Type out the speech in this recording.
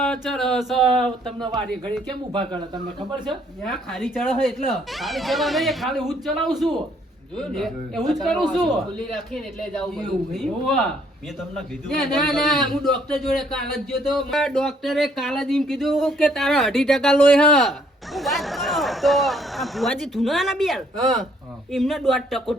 ચરસ તમને વારી ઘડી કેમ ઊભા કરે તમને ખબર છે? ન્યા ખાલી ચડે હે એટલે. ખાલી ચલા નહીં, ખાલી હું જ ચલાવું છું. જોયું ને? એ હું જ કરું છું. ખુલ્લી રાખીને એટલે જ આવું બધું. એવું હોય? હોવા. મેં તમને કીધું. ના ના ના, હું ડોક્ટર જોડે કાલ જ ગયો તો, ડોક્ટરે કાલ જ એમ કીધું કે તારા 2.5% લોહી હ. હું વાત કરો? તો આ ભુવાજી ધુના ના બેલ. હા. એમને 1.5 ટકો.